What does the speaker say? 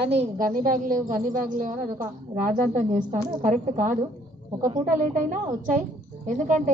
కానీ గన్ని బ్యాగ్ లేవు, గన్ని బ్యాగ్ లేవు అని అదొక రాజాంతం చేస్తాను, కరెక్ట్ కాదు. ఒక పూట లేట్ అయినా వచ్చాయి. ఎందుకంటే.